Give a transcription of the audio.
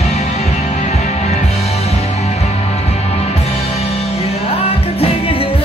Yeah, I could take a hit.